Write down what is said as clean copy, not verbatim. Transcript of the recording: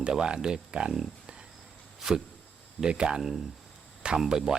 แต่ว่าด้วยการ ฝึกด้วยการ ทำบ่อยๆ